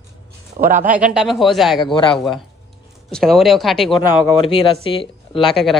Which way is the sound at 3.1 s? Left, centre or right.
Centre.